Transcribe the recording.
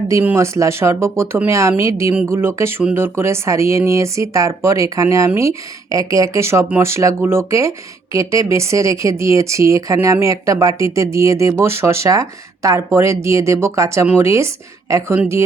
ডিম মশলা। সর্বপ্রথমে আমি ডিমগুলোকে সুন্দর করে ছাড়িয়ে নিয়েছি। তারপর এখানে আমি একে একে সব মশলাগুলোকে কেটে বেছে রেখে দিয়েছি। এখানে আমি একটা বাটিতে দিয়ে দেব শসা, তারপরে দিয়ে দেব কাঁচামরিচ, এখন দিয়ে